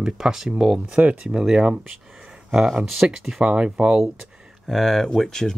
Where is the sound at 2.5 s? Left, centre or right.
Centre.